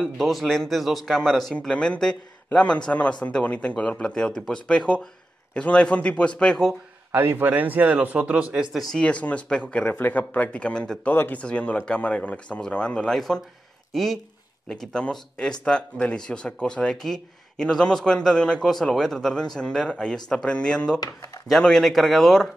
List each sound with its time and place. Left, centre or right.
0.2 s speech: centre
7.1 s a man's voice: right
8.9 s speech: centre
9.8 s speech: left
21.0 s speech: left
21.5 s speech: centre